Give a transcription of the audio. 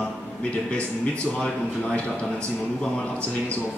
Mit den Besten mitzuhalten und vielleicht auch dann den Simon Huber mal abzuhängen, so auf